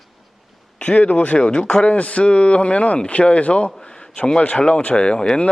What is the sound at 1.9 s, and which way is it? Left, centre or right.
A man's voice, left.